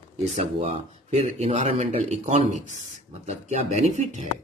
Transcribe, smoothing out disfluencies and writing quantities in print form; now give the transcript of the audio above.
ये सब हुआ। फिर इन्वायरमेंटल इकोनॉमिक्स, मतलब क्या बेनिफिट है।